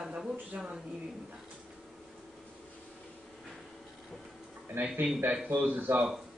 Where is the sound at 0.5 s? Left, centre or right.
Right.